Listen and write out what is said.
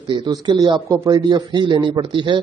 तो उसके लिए आपको PDF ही लेनी पड़ती है।